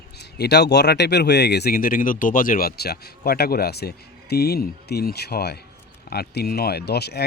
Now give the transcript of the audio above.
এটাও গড়া টাইপের হয়ে গেছে, কিন্তু এটা কিন্তু দোবাজের বাচ্চা। কয়টা করে আছে? 3, 3 6 আর 3 9 10।